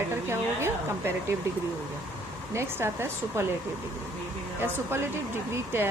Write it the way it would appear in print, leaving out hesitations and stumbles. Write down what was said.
Better क्या हो गया? कंपैरेटिव डिग्री हो गया। नेक्स्ट आता है सुपरलेटिव डिग्री। या superlative degree.